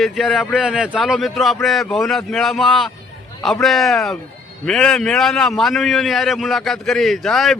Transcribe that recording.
અત્યારે આપણે. અને ચાલો મિત્રો, આપણે ભવનાથ મેળામાં આપણે મેળાના માનવીઓની હારે મુલાકાત કરી. જય.